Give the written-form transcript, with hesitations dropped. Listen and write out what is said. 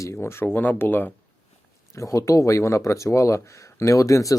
Щоб вона була готова і вона працювала не один сезон.